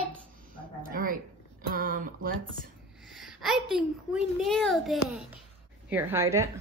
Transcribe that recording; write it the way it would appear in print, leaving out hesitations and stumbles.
All right, let's. I think we nailed it. Here, hide it.